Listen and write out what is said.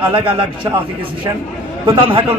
الگ الگ چھِ اکھ أکِس نِش، توٚتام ہٮ۪کو۔